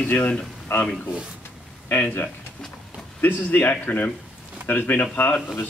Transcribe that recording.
Zealand Army Corps, ANZAC. This is the acronym that has been a part of.